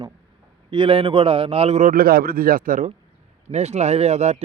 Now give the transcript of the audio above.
ఈ లైన్ కూడా 4 రోడ్లుగా అభివృద్ధి చేస్తారు. National highway authority.